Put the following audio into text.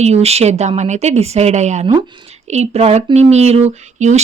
Use చేద్దామని అయితే decide అయ్యాను. ఈ ప్రోడక్ట్ని మీరు యూజ్